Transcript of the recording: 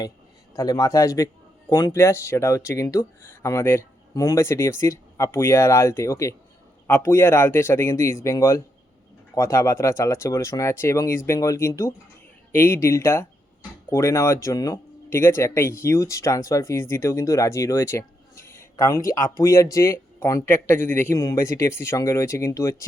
তাহলে মাথায় আসবে কোন প্লেয়ার? সেটা হচ্ছে কিন্তু আমাদের মুম্বাই সিটি এফসির আপুইয়া রালতে। ওকে, আপুইয়া রালতের সাথে কিন্তু ইস্টবেঙ্গল কথাবার্তা চালাচ্ছে বলে শোনা যাচ্ছে এবং ইস্টবেঙ্গল কিন্তু এই ডিলটা করে নেওয়ার জন্য, ঠিক আছে, একটা হিউজ ট্রান্সফার ফিস দিতেও কিন্তু রাজি রয়েছে। কারণ কি, আপুইয়ার যে কন্ট্রাক্টটা যদি দেখি মুম্বাই সিটি এফসির সঙ্গে রয়েছে কিন্তু হচ্ছে।